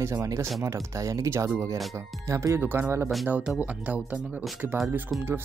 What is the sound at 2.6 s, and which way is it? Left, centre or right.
Speech, right.